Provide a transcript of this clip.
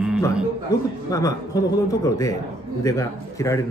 まあ、よく、まあまあ、ほどほどのところで腕が切られる。